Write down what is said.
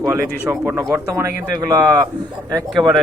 Quality সম্পন্ন। বর্তমানে কিন্তু এগুলা একেবারে।